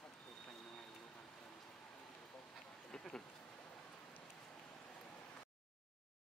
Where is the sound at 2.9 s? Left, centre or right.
Centre.